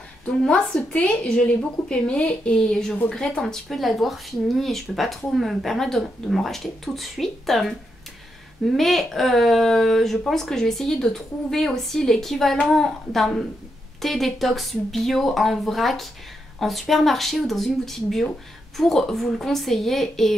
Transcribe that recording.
Donc moi ce thé, je l'ai beaucoup aimé et je regrette un petit peu de l'avoir fini et je peux pas trop me permettre de m'en racheter tout de suite. Mais je pense que je vais essayer de trouver aussi l'équivalent d'un thé détox bio en vrac en supermarché ou dans une boutique bio pour vous le conseiller et